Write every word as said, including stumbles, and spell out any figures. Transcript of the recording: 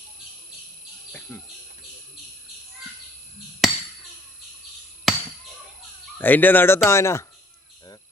അതിന്റെ നടുത്താന.